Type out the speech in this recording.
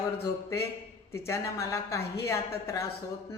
झोपते. तिच्यानं मला काही आता त्रास होत.